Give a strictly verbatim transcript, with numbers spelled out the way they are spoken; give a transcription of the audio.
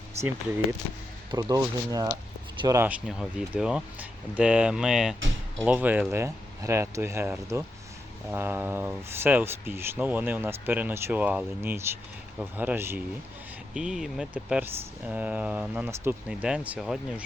Всім привіт! Продовження вчорашнього відео, де ми ловили Грету і Герду. Все успішно, вони у нас переночували ніч в гаражі. І ми тепер на наступний день, сьогодні вже.